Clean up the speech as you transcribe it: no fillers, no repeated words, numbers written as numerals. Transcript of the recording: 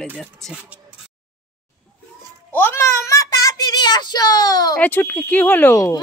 যাচ্ছে। ও মা, তাড়াতাড়ি আসো। এই ছুটকি, কি হলো?